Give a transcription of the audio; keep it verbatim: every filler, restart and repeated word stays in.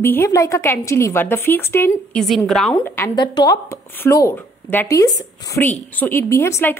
Behave like a cantilever. The fixed end is in ground and the top floor, that is free. So it behaves like